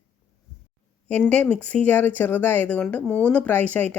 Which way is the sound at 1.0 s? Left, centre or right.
Centre.